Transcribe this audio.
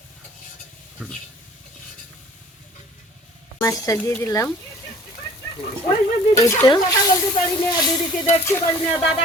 মাছটা দিয়ে দিলাম। এই তো। কথা বলতে পারি না, দিদিকে দেখতে পারি না, দাদা।